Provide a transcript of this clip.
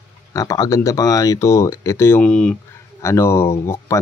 Napakaganda pa nga nito. Ito yung Walkman.